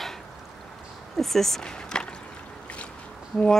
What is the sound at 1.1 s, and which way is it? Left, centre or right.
Speech, centre.